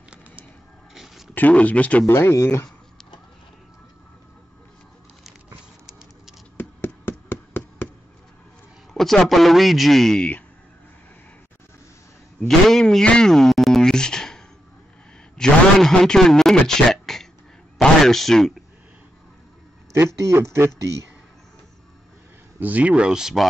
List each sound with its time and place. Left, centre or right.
0.9 s a sound: centre
1.3 s speech: centre
2.0 s speech: left
5.9 s patter: centre
6.5 s a sound: left
8.9 s a man's voice: centre
12.4 s a man's voice: centre
20.2 s speech: right
22.6 s speech: centre